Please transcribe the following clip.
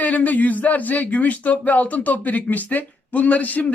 Elimde yüzlerce gümüş top ve altın top birikmişti. Bunları şimdi